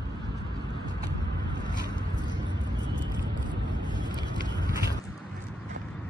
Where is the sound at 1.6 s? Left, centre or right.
Centre.